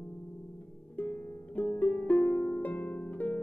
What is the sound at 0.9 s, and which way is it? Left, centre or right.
Harp, left.